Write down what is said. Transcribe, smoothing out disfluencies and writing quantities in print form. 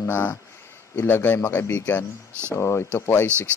Na ilagay, mga kaibigan. So ito po ay 6.